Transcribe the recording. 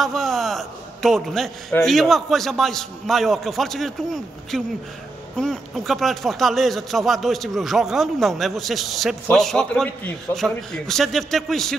Todo, né? E uma coisa maior que eu falo é o seguinte, que um campeonato de Fortaleza, de Salvador, esteve jogando, não, né? Você sempre foi só transmitindo, só transmitindo. Você deve ter conhecido.